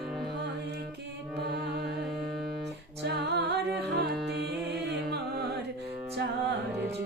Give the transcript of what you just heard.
ভয়কে পায়। চার হাতে মার চার।